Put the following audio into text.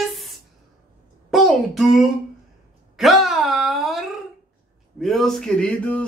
Car. Meus queridos.